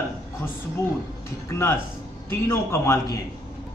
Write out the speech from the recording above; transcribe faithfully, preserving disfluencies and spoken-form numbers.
खुशबू, thickness तीनों कमाल की हैं।